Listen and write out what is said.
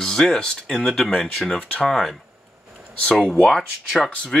Exist in the dimension of time. So watch Chuck's video.